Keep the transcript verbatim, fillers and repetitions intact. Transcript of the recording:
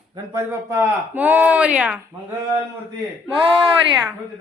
Ganpati Bappa Morya. मंगल मूर्ती. मोर्या. ठेवते.